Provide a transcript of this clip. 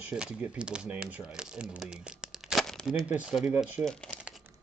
Shit to get people's names right in the league? Do you think they study that shit?